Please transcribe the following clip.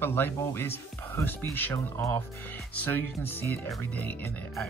A light bulb is supposed to be shown off so you can see it every day in